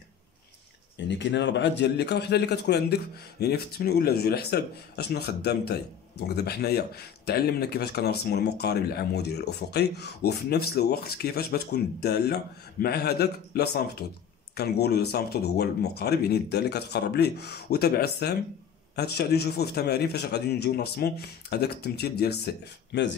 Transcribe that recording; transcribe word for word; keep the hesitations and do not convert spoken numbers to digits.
يعني كاينين أربعة ديال les cas، وحده اللي كتكون عندك يعني في الثمانية ولا جوج على حساب اشنو خدام نتايا. Donc دابا حنايا تعلمنا كيفاش كنرسموا المقارب العمودي والافقي، وفي نفس الوقت كيفاش بتكون الدالة مع هذاك l'asymptote. كنقولوا l'asymptote هو المقارب، يعني الدالة كتقرب ليه وتبع السهم. هادشي غادي نشوفوه في تمارين فاش غادي نجيو نرسموا هذاك التمثيل ديال ال C F. مزيان.